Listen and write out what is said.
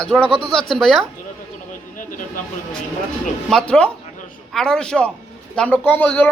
জোড়া কত যাচ্ছেন ভাইয়া? মাত্র 1800। দামটা কম হয়ে গেল।